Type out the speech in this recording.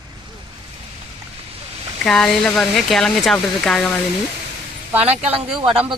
காலையில் பாருங்க, கிழங்கு சாப்பிட்டுட்டு இருக்காங்க மதினி. பனக்கிழங்கு உடம்பு.